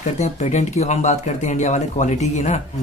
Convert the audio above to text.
करते हैं पेटेंट की, हम बात करते हैं इंडिया वाले क्वालिटी की ना।